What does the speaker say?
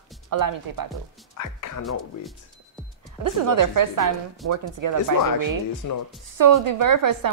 Olamide Baddo. I cannot wait. This is not their first time working together, by the way. It's not. So the very first time